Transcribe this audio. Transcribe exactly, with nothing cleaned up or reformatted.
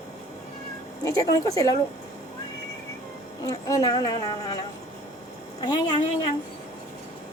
นี่เช็ดตรงนี้ก็เสร็จแล้วลูก เออหนาวหนาวหนาวหนาวหนาว อ่ะแห้งยังแห้งยัง